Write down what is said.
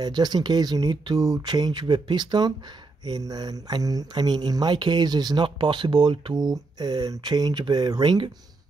Just in case you need to change the piston, I mean, in my case it's not possible to change the ring.